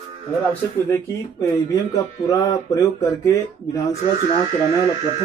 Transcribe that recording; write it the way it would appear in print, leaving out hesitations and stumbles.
अगर आपसे पूछे कि ईवीएम का पूरा प्रयोग करके विधानसभा चुनाव कराने वाला प्रथम।